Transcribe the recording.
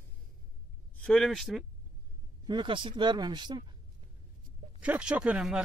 Söylemiştim. Hümik asit vermemiştim. Kök çok önemli.